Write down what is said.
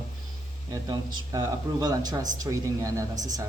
Itong approval and trust trading nga natin sa.